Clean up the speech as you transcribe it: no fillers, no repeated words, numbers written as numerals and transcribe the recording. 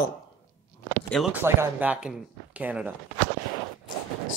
It looks like I'm back in Canada.